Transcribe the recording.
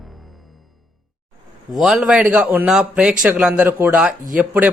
World వైడ్గా ఉన్న ప్రేక్షకులందరూ కూడా.